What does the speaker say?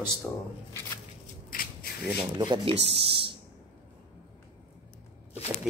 To, look at this. Look at